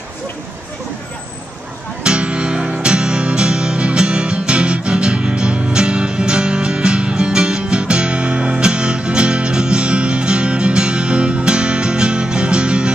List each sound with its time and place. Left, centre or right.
2.0 s music: right